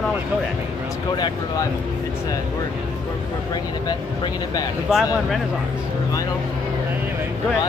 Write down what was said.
On with Kodak? It's a Kodak revival. It's we're bringing it back. Revival and Renaissance. Revival. Anyway, go ahead.